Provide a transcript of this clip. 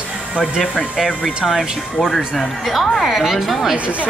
Are different every time she orders them. They are. No, they're not. It's the